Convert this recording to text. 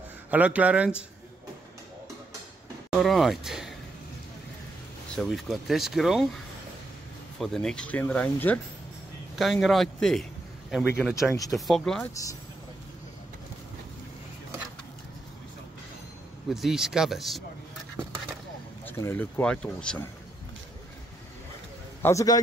Hello, Clarence. All right. So we've got this grill for the next gen Ranger going right there. And we're going to change the fog lights with these covers. It's going to look quite awesome. How's it going?